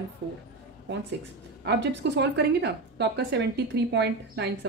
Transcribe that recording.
4.6। आप जब इसको सॉल्व करेंगे ना तो आपका 73.9।